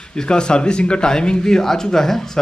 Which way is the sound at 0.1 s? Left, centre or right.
Left.